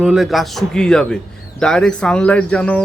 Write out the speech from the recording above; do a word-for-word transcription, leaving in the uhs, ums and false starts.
হলে গাছ শুকিয়ে যাবে। ডাইরেক্ট সানলাইট যেন।